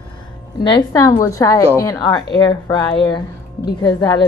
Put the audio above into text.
Next time we'll try it in our air fryer because that'll